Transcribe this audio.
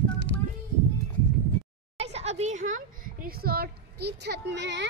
अभी हम रिसोर्ट की छत में हैं।